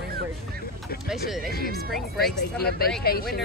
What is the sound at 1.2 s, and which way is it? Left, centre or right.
Speech, centre.